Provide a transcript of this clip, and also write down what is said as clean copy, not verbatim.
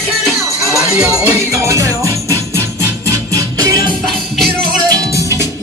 Ali, oh, dito ko, oh.